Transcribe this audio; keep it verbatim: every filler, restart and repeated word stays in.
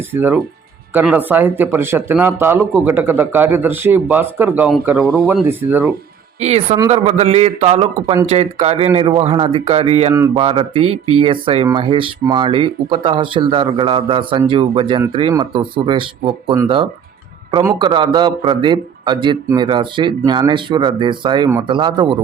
ತಿಳಿಸಿದರು. ಕನ್ನಡ ಸಾಹಿತ್ಯ ಪರಿಷತ್ತಿನ ತಾಲೂಕು ಘಟಕದ ಕಾರ್ಯದರ್ಶಿ ಭಾಸ್ಕರ್ ಗಾಂವ್ಕರ್ ಅವರು ವಂದಿಸಿದರು. ಈ ಸಂದರ್ಭದಲ್ಲಿ ತಾಲೂಕು ಪಂಚಾಯತ್ ಕಾರ್ಯನಿರ್ವಹಣಾಧಿಕಾರಿ ಎನ್ ಭಾರತಿ, ಪಿಎಸ್ಐ ಮಹೇಶ್ ಮಾಳಿ, ಉಪತಹಶೀಲ್ದಾರ್ಗಳಾದ ಸಂಜೀವ್ ಭಜಂತ್ರಿ ಮತ್ತು ಸುರೇಶ್ ಒಕ್ಕುಂದ, ಪ್ರಮುಖರಾದ ಪ್ರದೀಪ್, ಅಜಿತ್ ಮಿರಾಶಿ, ಜ್ಞಾನೇಶ್ವರ ದೇಸಾಯಿ ಮೊದಲಾದವರು.